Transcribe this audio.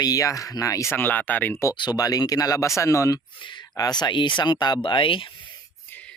na isang lata rin po. So baling kinalabasan nun sa isang tab ay